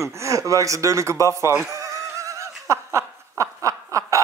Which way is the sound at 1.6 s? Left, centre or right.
Right.